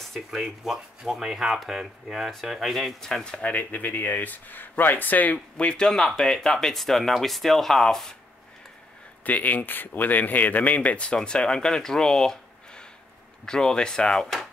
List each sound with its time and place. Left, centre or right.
0.0 s speech: centre
3.0 s speech: centre; by 5.4 s left
5.6 s speech: left
5.9 s speech: centre
9.2 s speech: left; by 14.2 s centre
14.2 s speech: centre